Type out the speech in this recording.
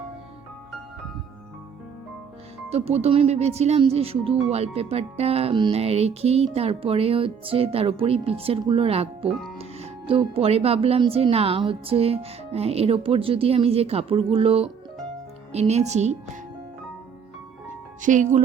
তো প্রথমে ভেবেছিলাম যে শুধু ওয়ালপেপারটা রেখেই তারপরে হচ্ছে তার উপরেই পিকচারগুলো রাখবো। তো পরে ভাবলাম যে না, হচ্ছে এর ওপর যদি আমি যে কাপড়গুলো এনেছি সেইগুলো।